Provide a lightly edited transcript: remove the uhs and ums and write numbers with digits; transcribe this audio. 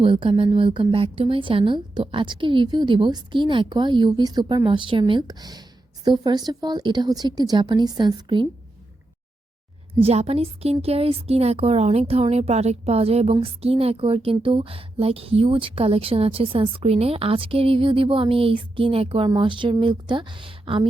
Welcome and welcome back to my channel. তো আজকে review দিব Skin Aqua UV super moisture milk. So first of all, এটা হচ্ছে একটি Japanese sunscreen. Japanese skin care skin aquar অনেক ধরনের product পাওয়া যায় এবং স্কিন অ্যাকোয়ার কিন্তু like huge collection আছে সানস্ক্রিনের। আজকে রিভিউ দিব আমি এই skin acquire moisture মিল্কটা। আমি